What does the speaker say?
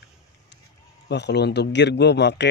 Wah, kalau untuk gear gue make